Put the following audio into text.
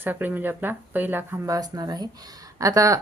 साखळी म्हणजे आपला पहिला खांबा असणार आहे. आता.